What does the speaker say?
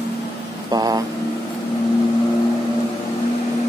Apa?